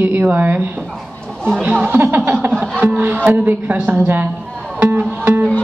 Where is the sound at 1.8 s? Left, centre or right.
Right.